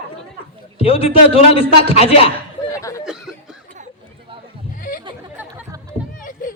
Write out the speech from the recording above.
ठेव तिथं, तुला दिसता खाज्या.